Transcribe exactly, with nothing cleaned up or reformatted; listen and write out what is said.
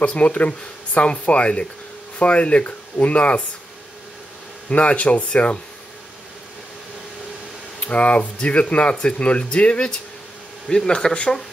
Посмотрим сам файлик. Файлик у нас начался а, в девятнадцать ноль девять. Видно хорошо?